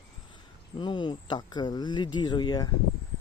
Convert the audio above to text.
Ну, так, лідірує.